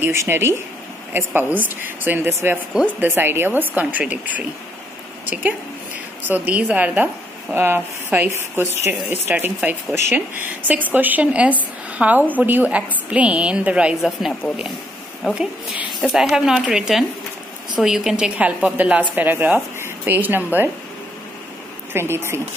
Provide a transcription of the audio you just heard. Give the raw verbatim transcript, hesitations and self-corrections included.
Revolutionary espoused. So in this way, of course, this idea was contradictory. Okay. So these are the uh, five question, starting five question. Sixth question is, how would you explain the rise of Napoleon? Okay, this I have not written, so you can take help of the last paragraph, page number twenty-three.